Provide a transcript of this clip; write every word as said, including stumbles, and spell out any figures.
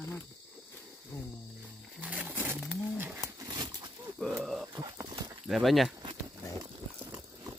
Đẹp đấy nhỉ.